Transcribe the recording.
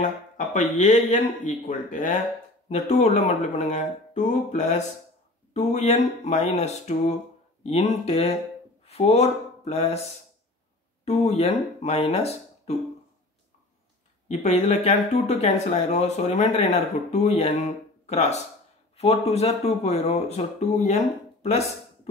அப்போ AN equal to இந்த 2 உள்ள மல்டிப்ளை பண்ணுங்க, 2 plus 2n minus 2 into 4 plus 2n minus 2. இப்போ இதில் 2 2 கேன்சல் ஆயிரும். ஸோ ரிமைண்டர் என்ன இருக்கும்? 2n cross 4 2 sir 2 போயிடும். So 2n plus.